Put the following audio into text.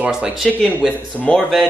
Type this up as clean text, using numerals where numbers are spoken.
Source like chicken with some more veg.